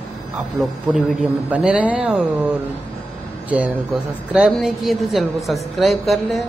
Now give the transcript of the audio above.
आप लोग पूरी वीडियो में बने रहें और चैनल को सब्सक्राइब नहीं किए तो चैनल को सब्सक्राइब कर लें।